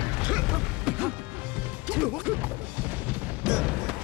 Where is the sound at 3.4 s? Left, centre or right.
Centre.